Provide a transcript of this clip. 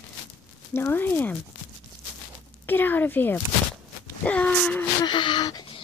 No, I am. Get out of here. Ah!